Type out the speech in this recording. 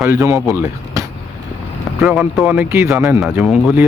File জমা পড়লে। আপনারা তো অনেকেই জানেন না যে মঙ্গোলিয়া।